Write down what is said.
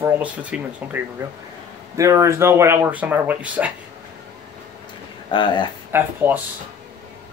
For almost 15 minutes on pay-per-view. There is no way that works no matter what you say. F. F plus.